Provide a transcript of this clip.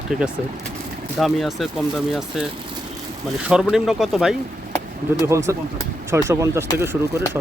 ঠিক আছে, দামি আছে, কম দামি আছে। মানে সর্বনিম্ন কত ভাই? যদি হোলসেল 650 থেকে শুরু করে।